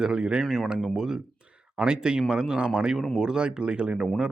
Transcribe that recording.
இறைவனை வணங்கும் போது அனைத்தையும் மறந்து நாம் அனைவரும் ஒருதாய் பிள்ளைகள் என்ற உணர்வு.